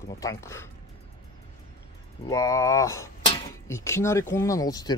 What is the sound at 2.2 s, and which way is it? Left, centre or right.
Speech, centre.